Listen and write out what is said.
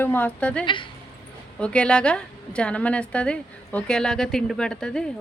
మోస్తుంది, ఒకేలాగా జన్మనిస్తుంది, ఒకేలాగా తిండి పెడుతుంది.